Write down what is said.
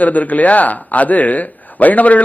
இருக்கு இல்லையா, அது வைணவர்கள்.